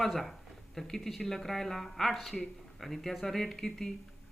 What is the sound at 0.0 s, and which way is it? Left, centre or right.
A woman's voice, centre.